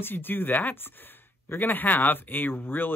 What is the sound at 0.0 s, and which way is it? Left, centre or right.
Speech, left.